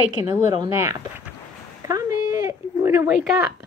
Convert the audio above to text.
Taking a little nap. Comet, you want to wake up?